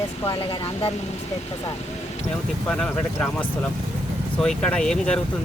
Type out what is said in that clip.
చేసుకోవాలి కానీ అందరిని ముంచితే ఎట్లా సార్? మేము తిప్పన్నపేట గ్రామస్తులం. సో ఇక్కడ ఏం జరుగుతుంది?